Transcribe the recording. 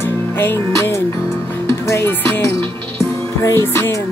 Amen. Praise him. Praise him.